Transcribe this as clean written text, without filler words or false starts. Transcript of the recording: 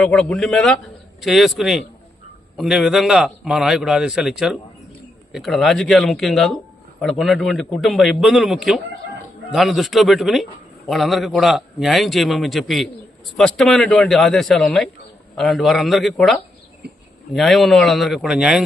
కూడా గుండె మీద చేసుకుని ఉండే విధంగా మా నాయకుడు ఆదేశాలు ఇచ్చారు. ఇక్కడ రాజకీయాలు ముఖ్యం కాదు, వాళ్ళకు ఉన్నటువంటి కుటుంబ ఇబ్బందులు ముఖ్యం. దాన్ని దృష్టిలో పెట్టుకుని వాళ్ళందరికీ కూడా న్యాయం చేయమని చెప్పి స్పష్టమైనటువంటి ఆదేశాలు ఉన్నాయి. అలాంటి వారందరికీ కూడా న్యాయం ఉన్న వాళ్ళందరికీ కూడా న్యాయం.